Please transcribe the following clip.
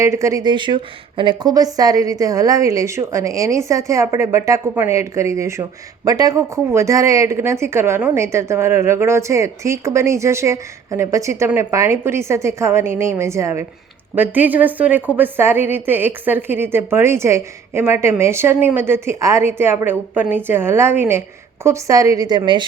Add કરી દઈશું અને ખૂબ જ સારી રીતે હલાવી લઈશું અને એની સાથે આપણે બટાકું પણ એડ કરી દઈશું. બટાકું ખૂબ વધારે એડ નથી કરવાનું, નહીંતર તમારો રગડો છે થીક બની જશે અને પછી તમને પાણીપુરી સાથે ખાવાની નહીં મજા આવે. બધી જ વસ્તુને ખૂબ જ સારી રીતે એક સરખી રીતે ભળી જાય એ માટે મેશરની મદદથી આ રીતે આપણે ઉપર નીચે હલાવીને ખૂબ સારી રીતે મેશ.